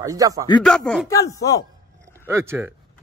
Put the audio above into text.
I dafa. I dafa. I ka nin fɔ. E cɛ.